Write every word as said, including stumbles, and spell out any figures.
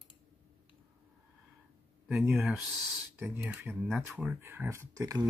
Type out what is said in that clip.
Then you have then you have your network. I have to take a look.